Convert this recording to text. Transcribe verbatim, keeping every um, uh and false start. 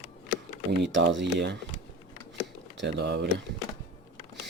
Унітаз є. Це добре.